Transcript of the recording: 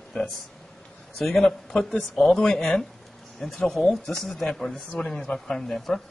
This. So you're going to put this all the way in, into the hole. This is the damper. This is what it means by prime damper.